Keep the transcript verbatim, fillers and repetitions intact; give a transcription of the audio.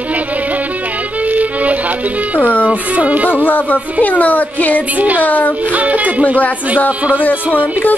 That's what Hilton says. What happened? Oh, for the love of, you know what, kids, you know, I took my glasses off for this one because